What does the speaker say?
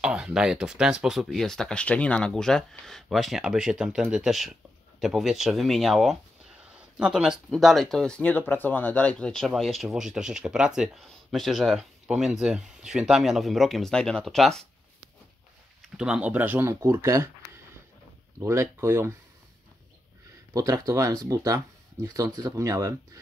O, daję to w ten sposób i jest taka szczelina na górze, właśnie aby się tamtędy też te powietrze wymieniało. Natomiast dalej to jest niedopracowane, dalej tutaj trzeba jeszcze włożyć troszeczkę pracy. Myślę, że pomiędzy świętami a Nowym Rokiem znajdę na to czas. Tu mam obrażoną kurkę, bo lekko ją potraktowałem z buta, niechcący zapomniałem.